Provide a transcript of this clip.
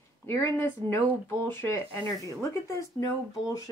You're in this no bullshit energy. Look at this no bullshit.